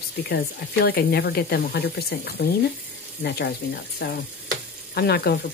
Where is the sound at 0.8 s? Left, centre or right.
Left.